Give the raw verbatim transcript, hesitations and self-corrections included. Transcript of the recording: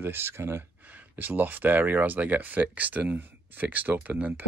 This kind of this loft area as they get fixed and fixed up and then